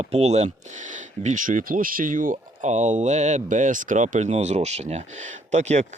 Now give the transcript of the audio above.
Поле більшою площею, але без крапельного зрошення. Так як